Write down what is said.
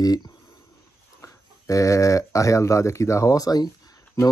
A realidade aqui da roça aí.